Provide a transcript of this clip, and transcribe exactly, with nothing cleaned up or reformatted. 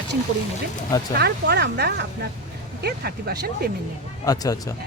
Matching করিয়ে নেবেন। আচ্ছা। তারপর আমরা আপনাকে thirty percent payment নেব। আচ্ছা আচ্ছা।